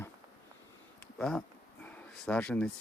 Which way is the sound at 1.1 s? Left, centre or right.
Centre.